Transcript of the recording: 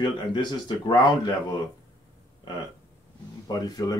And this is the ground level body field. Let